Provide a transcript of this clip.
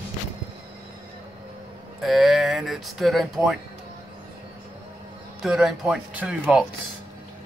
And it's 13.2 volts.